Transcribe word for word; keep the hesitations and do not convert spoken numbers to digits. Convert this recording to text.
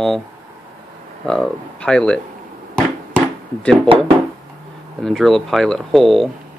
Uh, pilot dimple, and then drill a pilot hole.